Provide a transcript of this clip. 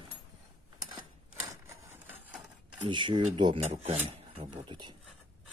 Еще и удобно руками работать.